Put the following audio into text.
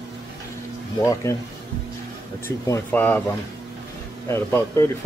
I'm walking at 2.5. I'm at about 35.